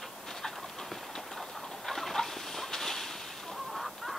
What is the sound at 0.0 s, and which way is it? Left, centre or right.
Clip-clop, centre.